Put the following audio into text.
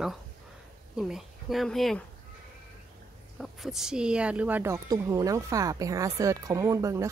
เนาะ นี่แหม งามแฮง ดอกฟุกเซีย หรือว่าดอกตุ้มหูนางฟ้า ไปหาเสิร์ชข้อมูลเบิ่งเด้อ